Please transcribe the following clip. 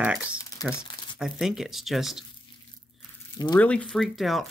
Because I think it's just really freaked out.